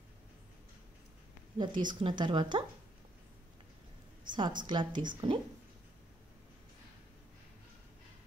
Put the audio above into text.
ఇలా తీసుకున్న తర్వాత సాక్స్ క్లాత్ తీసుకుని.